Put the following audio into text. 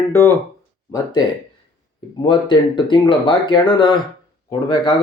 ಮತ್ತು 38 ತಿಂಗಳ ಬಾಕಿ ಹಣನ ಕೊಡಬೇಕಾಗುತ್ತೆ.